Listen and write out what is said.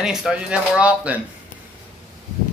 I need to start doing that more often.